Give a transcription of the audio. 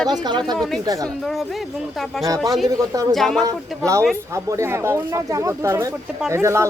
Colour থাকবে তিনটা colour. সুন্দর হবে এবং তার পাশাপাশি পাঞ্জাবি করতে পারবেন, জামা করতে পারবেন, blouse, half body, হাতা সবকিছু ওড়না জামা দুটোই করতে পারবেন। এই করতে পারবেন। যে লাল।